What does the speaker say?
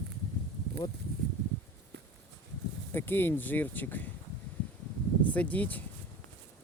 От такий інжирчик. Садіть.